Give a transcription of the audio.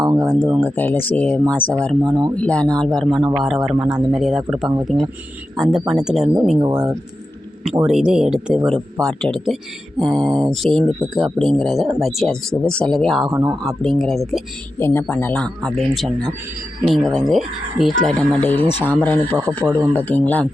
அவங்க வந்து உங்கள் கையில் மாத வருமானம் இல்லை நாள் வருமானம், வார வருமானம் அந்த மாதிரி ஏதாவது கொடுப்பாங்க பார்த்தீங்களா? அந்த பணத்துலேருந்தும் நீங்கள் ஒரு இதை எடுத்து, ஒரு பார்ட் எடுத்து சேமிப்புக்கு அப்படிங்கிறத வச்சு அது சுப செலவே ஆகணும் அப்படிங்கிறதுக்கு என்ன பண்ணலாம் அப்படின்னு சொன்னால், நீங்கள் வந்து வீட்டில் நம்ம டெய்லியும் சாம்பிராணி புகை போடுவோம் பார்த்தீங்களா?